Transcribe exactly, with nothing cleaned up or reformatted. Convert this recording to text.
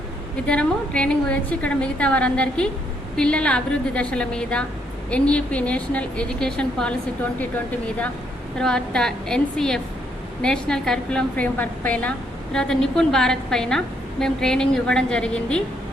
ఇద్దరము ట్రైనింగ్ వచ్చి ఇక్కడ మిగతా వారందరికీ పిల్లల అభివృద్ధి దశల మీద, N E P, National Education Policy twenty twenty మీద, తర్వాత N C F, National Curriculum Framework పైన, తర్వాత నిపుణ్ భారత్ పైన మేము ట్రైనింగ్ ఇవ్వడం జరిగింది.